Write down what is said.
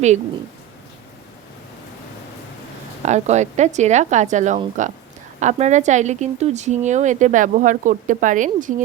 বেগুন আর কয়েকটা চেরা কাঁচা লঙ্কা। আপনারা চাইলে কিন্তু ঝিঙেও এতে ব্যবহার করতে পারেন। ঝিঙে।